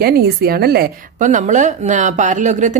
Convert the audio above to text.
ഈസിയാണല്ലേ? അപ്പം നമ്മൾ പാരലോഗ്രത്തിന്.